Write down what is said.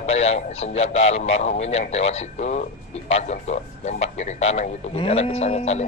Senjata almarhum ini yang tewas itu dipakai untuk nembak kiri kanan gitu. Jadi ada kesannya saling.